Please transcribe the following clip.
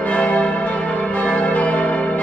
(no speech)